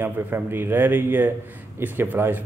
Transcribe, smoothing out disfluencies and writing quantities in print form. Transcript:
यहाँ पे फैमिली रह रही है। इसके प्राइस।